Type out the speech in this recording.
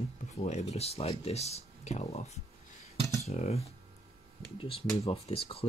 Before we're able to slide this cowl off. So just move off this clip.